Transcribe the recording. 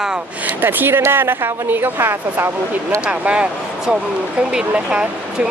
แต่ที่แน่ๆนะคะ วันนี้ก็พาสาวๆหมูหินนะคะมาชมเครื่องบินนะคะถึง